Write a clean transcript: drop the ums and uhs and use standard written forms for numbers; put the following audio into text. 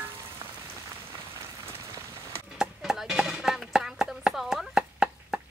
ឥឡូវយើងចាប់ផ្ដើមច្រាមខ្ទឹមសណា។